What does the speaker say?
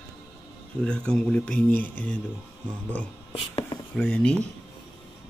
Sudah akan boleh penyek macam tu. Ha, baru. Kalau yang ni.